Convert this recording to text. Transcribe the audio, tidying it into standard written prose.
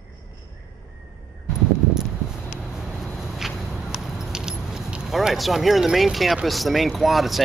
All right, so I'm here in the main campus, the main quad at St.